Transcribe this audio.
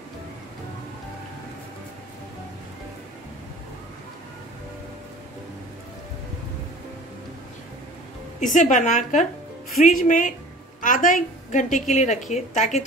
इसे बनाकर फ्रिज में आधा एक घंटे के लिए रखिए ताकि।